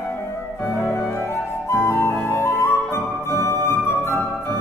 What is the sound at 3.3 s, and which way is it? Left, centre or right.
Music, left.